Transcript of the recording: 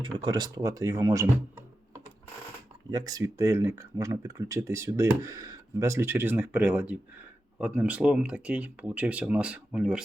Використовувати його можемо як світильник, можна підключити сюди безліч різних приладів. Одним словом, такий получився у нас універсальний.